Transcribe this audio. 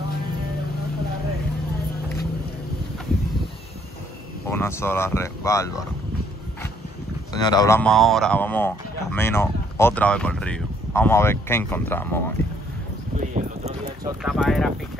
Una sola red, bárbaro. Señores, hablamos ahora, vamos camino otra vez por el río. Vamos a ver qué encontramos hoy. Sí, el otro día eso estaba era picado.